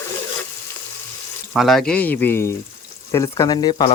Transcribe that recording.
అలాగే ఇవి తెలుసు కదండి,